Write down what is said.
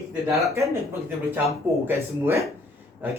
Kita darabkan dan kemudian kita boleh campurkan semua.